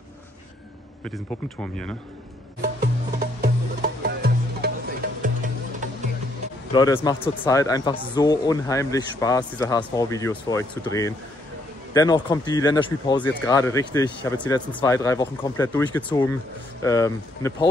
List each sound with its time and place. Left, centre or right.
1.0 s speech: centre
2.6 s music: right
6.7 s speech: centre